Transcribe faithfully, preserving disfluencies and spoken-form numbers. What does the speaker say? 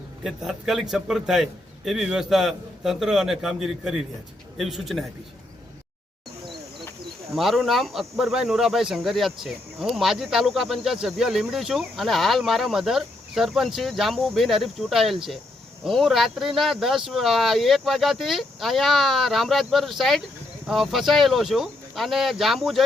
એ તાત્કાલિક સંપર્ક થાય એવી વ્યવસ્થા તંત્ર અને કામગીરી કરી રહ્યા છે એવી સૂચના આપી છે. મારું નામ અકબરભાઈ નુરાભાઈ સંગરિયાત છે. હું માજી તાલુકા પંચાયત સભ્ય લીંબડી છું અને હાલ મારા મધર સરપંચ શ્રી જાંબુ બિન હરીફ ચૂંટાયેલ છે. હું રાત્રિના દસ એક વાગ્યાથી અહીંયા રામરાજપર સાઈડ અ, ફસાયેલો છું અને જાંબુ જઈ.